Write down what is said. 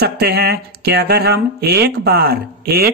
सकते हैं कि अगर हम एक बार 8